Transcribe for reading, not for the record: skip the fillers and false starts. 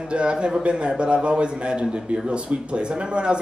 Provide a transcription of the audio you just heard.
I've never been there, but I've always imagined it'd be a real sweet place. I remember when I was